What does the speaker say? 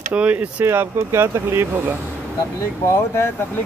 तो इससे आपको क्या तकलीफ होगा? तकलीफ बहुत है, तकलीफ।